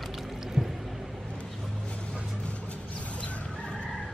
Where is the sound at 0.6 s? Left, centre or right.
Centre.